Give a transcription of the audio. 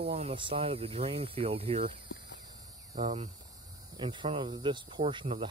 Along the side of the Drainfield here, in front of this portion of the